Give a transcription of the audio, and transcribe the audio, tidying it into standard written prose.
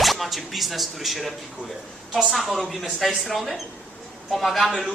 Macie biznes, który się replikuje. To samo robimy z tej strony. Pomagamy ludziom.